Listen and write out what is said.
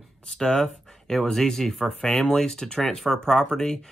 stuff. It was easy for families to transfer property.